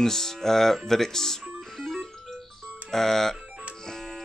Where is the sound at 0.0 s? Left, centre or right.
Centre.